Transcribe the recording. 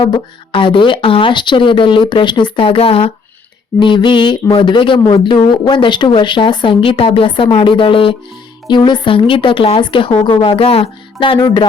ಅದೇ ಆಶ್ಚರ್ಯದಲ್ಲಿ ಪ್ರಶ್ನಿಸಿದಾಗ, ನಿವಿ ಮದುವೆಗೆ ಮೊದಲು ಒಂದಷ್ಟು ವರ್ಷ ಸಂಗೀತಾಭ್ಯಾಸ ಮಾಡಿದಾಳೆ. ಇವಳು ಸಂಗೀತ ಕ್ಲಾಸ್ಗೆ ಹೋಗುವಾಗ ನಾನು.